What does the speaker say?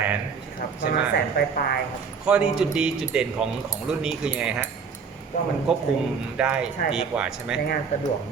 น ครับ ใช่ไหม ประมาณแสนปลายๆครับ ข้อดีจุดดีจุดเด่นของรุ่นนี้คือยังไงฮะ ก็ มันควบคุมได้ ใช่ครับ ดีกว่าใช่ไหม ใช้งานสะดวก